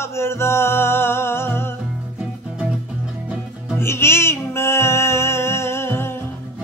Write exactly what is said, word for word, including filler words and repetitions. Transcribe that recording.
Verdad. Y dime.